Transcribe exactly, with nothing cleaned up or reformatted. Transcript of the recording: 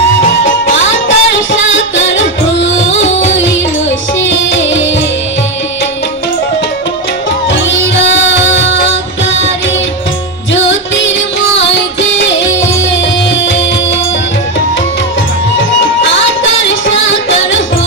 আকার সাকার হইল সে, নিরাকারে জ্যোতির্ময় যে, আকার সাকার।